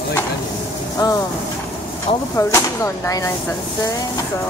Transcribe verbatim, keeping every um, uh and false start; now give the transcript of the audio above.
I like onions. Um, all the produce is on ninety-nine cents today, so.